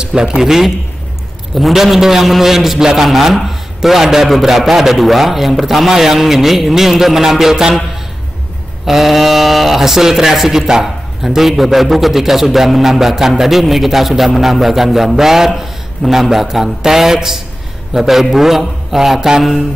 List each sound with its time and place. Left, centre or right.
0.0 s a man's voice: centre
0.4 s speech: centre
8.8 s a man's voice: centre